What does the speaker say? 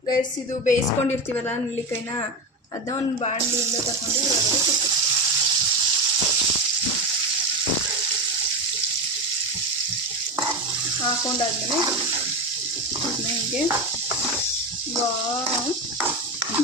Guys, ಇದು ಬೇಯಿಸ್ಕೊಂಡಿರ್ತೀವಲ್ಲ ನೆಲ್ಲಿಕಾಯಿನ, ಅದನ್ನ ಒಂದು ಬಾಣಲಿಯಿಂದ ತಗೊಂಡು ಒಳಗಡೆ ಹಾಕೊಂಡಾದ್ಮೇಲೆ ಇದನ್ನ ಹಿಂಗೆ ವಾ.